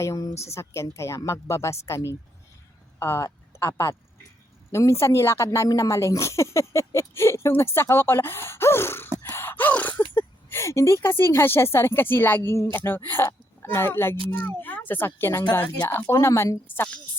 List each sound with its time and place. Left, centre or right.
0.0 s speech: left
0.4 s speech: left
3.0 s speech: left
5.5 s speech: left
9.2 s gasp: left
10.2 s a woman's voice: left
16.2 s speech: left